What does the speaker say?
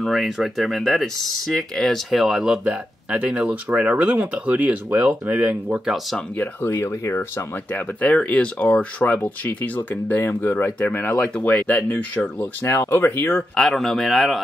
Reigns right there, man. That is sick as hell. I love that. I think that looks great. I really want the hoodie as well. So maybe I can work out something, get a hoodie over here or something like that. But there is our Tribal Chief. He's looking damn good right there, man. I like the way that new shirt looks. Now, over here, I don't know, man.